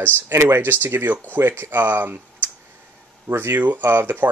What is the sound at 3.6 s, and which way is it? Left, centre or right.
Speech, right.